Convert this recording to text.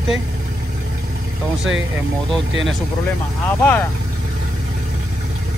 Entonces el motor tiene su problema. Apaga.